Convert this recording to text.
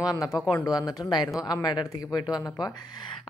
വന്നപ്പോൾ കൊണ്ടുവന്നിട്ടുണ്ടായിരുന്നു, അമ്മയുടെ അടുത്തേക്ക് പോയിട്ട് വന്നപ്പോൾ.